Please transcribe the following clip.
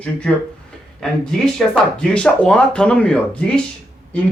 Çünkü yani giriş yasak. Girişe olanak tanınmıyor. Giriş